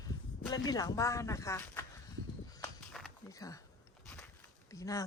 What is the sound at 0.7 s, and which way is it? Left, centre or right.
Speech, centre.